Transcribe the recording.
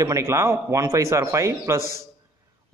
பண்ணிக்கலாம். 1 5 are 5 plus.